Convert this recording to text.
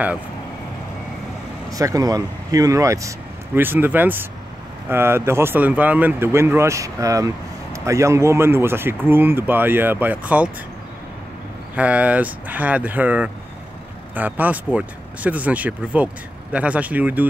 Have. Second one, human rights. Recent events, the hostile environment, the Windrush, a young woman who was actually groomed by a cult has had her passport, citizenship revoked. That has actually reduced.